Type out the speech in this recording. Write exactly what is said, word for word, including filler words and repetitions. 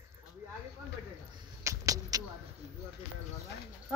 अभी आगे कौन बैठेगा?